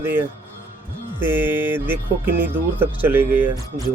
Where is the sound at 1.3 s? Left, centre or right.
Centre.